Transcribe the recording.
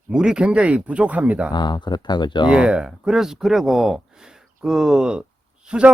물이 굉장히 부족합니다. 아, 그렇다, 그죠? 예. 그래서, 그리고, 그, 수자.